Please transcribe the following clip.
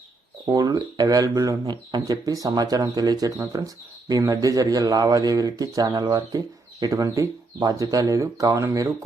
కోళ్ళు అవైలబుల్ ఉన్నాయి అని చెప్పి సమాచారం తెలియచేయటం ఫ్రెండ్స్. మీ మధ్య జరిగే లావాదేవీలకి ఛానల్ వారికి ఎటువంటి బాధ్యత లేదు. కావున మీరు.